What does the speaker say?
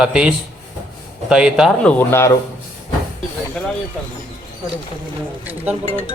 సతీష్ తదితరులు ఉన్నారు.